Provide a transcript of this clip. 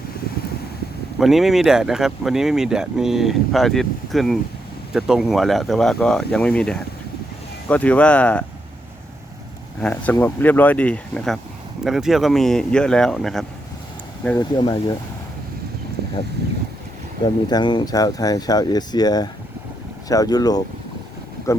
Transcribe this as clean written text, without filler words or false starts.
วันนี้ไม่มีแดดนะครับ วันนี้ไม่มีแดดมีพระอาทิตย์ขึ้นจะตรงหัวแล้ว แต่ว่าก็ยังไม่มีแดด ก็ถือว่า ฮะสงบเรียบร้อยดีนะครับ นักท่องเที่ยวก็มีเยอะแล้วนะครับ นักท่องเที่ยวมาเยอะ นะครับ ก็มีทั้งชาวไทยชาวเอเชีย ชาวยุโรป ก็